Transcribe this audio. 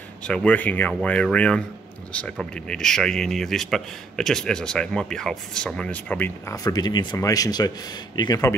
So working our way around, as I say, probably didn't need to show you any of this, but it just, as I say, it might be helpful for someone that's probably for a bit of information. So you can probably